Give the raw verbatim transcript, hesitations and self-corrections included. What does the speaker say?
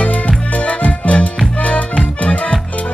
(no speech)